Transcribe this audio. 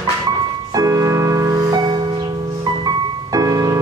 (no speech)